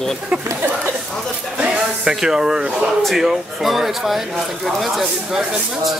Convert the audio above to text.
Thank you, our TO. No, it's fine. Thank you very much. I've enjoyed very much.